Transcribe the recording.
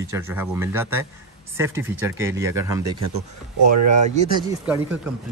Feature जो है वो मिल जाता है सेफ्टी फीचर के लिए अगर हम देखें तो। और ये था जी इस गाड़ी का कंप्लीट।